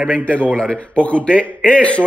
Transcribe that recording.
$20, porque usted, eso